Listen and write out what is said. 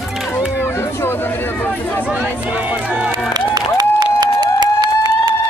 О, ничего, смотри, такое месиво пошло.